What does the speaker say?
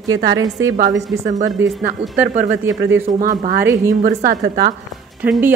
શક્યતા રહેશે. 22 ડિસેમ્બર દેશના ઉત્તર પર્વતીય પ્રદેશોમાં ભારે હિમવર્ષા થતાં ઠંડી.